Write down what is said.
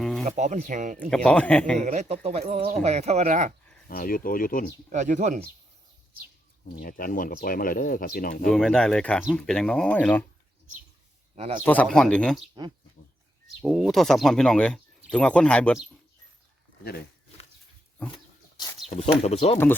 กระเป๋ามันแข็ง กระเป๋าแห้ง เออก็เลยตบๆไปโอ้ยธรรมดา อยู่โตอยู่ทุน เอออยู่ทน นี่อาจารย์ม่วนก็ปล่อยมาเลยเด้อครับพี่น้อง ดูไม่ได้เลยค่ะ เป็นอย่างน้อยเนาะ นั่นแหละ โทรศัพท์ห่อนดิเหรอโอ้โทรศัพท์ห่อนพี่น้องเลยถึงว่าคนหายเบิด จะได้ท่านผู้ชมท่านผู้ชม ท่านผู้